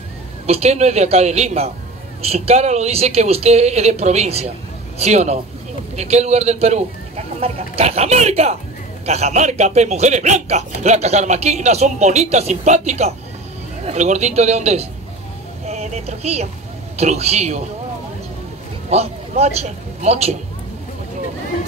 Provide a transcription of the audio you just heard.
Usted no es de acá de Lima. Su cara lo dice que usted es de provincia. ¿Sí o no? Sí. ¿De qué lugar del Perú? Cajamarca. ¡Cajamarca! Cajamarca, pe, mujeres blancas. Las cajamarquinas son bonitas, simpáticas. ¿El gordito de dónde es? De Trujillo. Trujillo. ¿Ah? Moche. Moche.